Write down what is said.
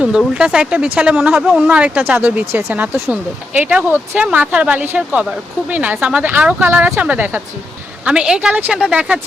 সুন্দর। উল্টা সাইডটা বিছালে মনে হবে অন্য আরেকটা চাদর বিছিয়েছেন, এত সুন্দর। এটা হচ্ছে মাথার বালিশের কভার, খুবই নাইস। আমাদের আরো কালার আছে, আমরা দেখাচ্ছি। আমি এই কালেকশনটা দেখাচ্ছি।